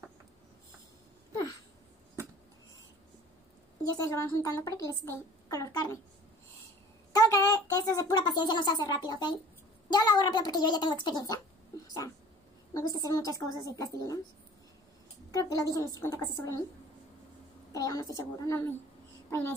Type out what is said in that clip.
Y ustedes lo van juntando para que les dé color carne. Tengo que ver que esto es de pura paciencia, no se hace rápido, ¿ok? Yo lo hago rápido porque yo ya tengo experiencia. O sea, me gusta hacer muchas cosas y plastilinas. Creo que lo dije en mis 50 cosas sobre mí. Creo, no estoy seguro, no me vayan a